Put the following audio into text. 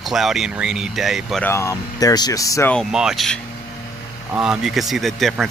Cloudy and rainy day, but there's just so much. You can see the difference.